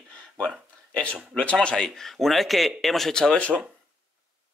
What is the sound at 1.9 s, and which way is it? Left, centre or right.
Speech, centre.